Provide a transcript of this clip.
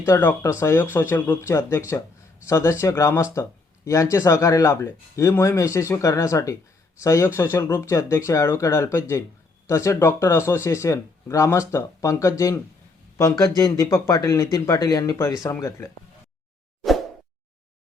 इतर डॉक्टर, सहयोग सोशल ग्रुपचे अध्यक्ष, सदस्य, ग्रामस्थ यांचे सहकार्य लाभले. ही मोहीम यशस्वी करण्यासाठी सहयोग सोशल ग्रुपचे अध्यक्ष ॲडव्होकेट अल्पेश जैन तसेच डॉक्टर असोसिएशन, ग्रामस्थ पंकज जैन, दीपक पाटील, नितीन पाटील यांनी परिश्रम घेतले.